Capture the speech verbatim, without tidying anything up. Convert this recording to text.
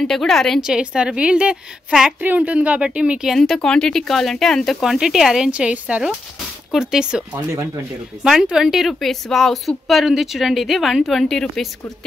అంటే కూడా అరేంజ్ చేయిస్తారు. వీళ్ళదే ఫ్యాక్టరీ ఉంటుంది కాబట్టి మీకు ఎంత క్వాంటిటీ కావాలంటే అంత క్వాంటిటీ అరేంజ్ చేయిస్తారు kurtis. Only one twenty rupees. One twenty rupees. Wow, super ఉంది చూడండి ఇది one twenty rupees kurti.